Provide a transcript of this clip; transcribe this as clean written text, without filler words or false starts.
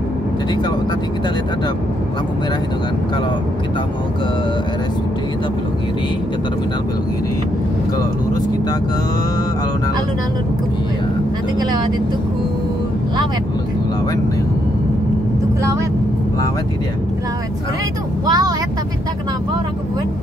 Jadi kalau tadi kita lihat ada lampu merah itu kan, kalau kita mau ke RSUD kita belok kiri, ke terminal belok kiri. Kalau lurus kita ke alun-alun. Alun-alun Kebumen. Iya, nanti ngelewatin Tugu Lawet. Tugu Lawen yang Tugu Lawet. Lawet ini ya. Lawet. Sebenarnya itu walet, tapi entah kenapa orang Kebumen.